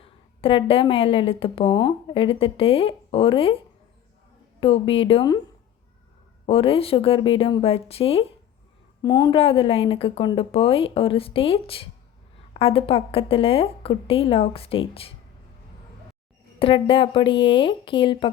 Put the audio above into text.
த்ரெட்டை மேலே இழுத்துப்போம். எடுத்துட்டு ஒரு 2 பீடும் ஒரு சுகர் பீடும் வச்சு மூன்றாவது லைனுக்கு கொண்டு போய் ஒரு ஸ்டிச், அது பக்கத்தில் குட்டி லாக் ஸ்டிச். த்ரெட்டை அப்படியே கீழ்.